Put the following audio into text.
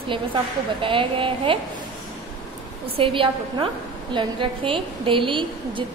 Syllabus आपको बताया गया है उसे भी आप अपना लर्न रखें। डेली।